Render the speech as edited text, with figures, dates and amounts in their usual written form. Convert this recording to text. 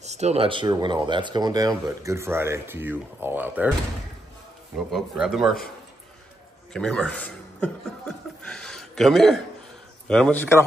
Still not sure when all that's going down, but Good Friday to you all out there. Oh, grab the Murph. Come here, Murph. Come here. I just gotta.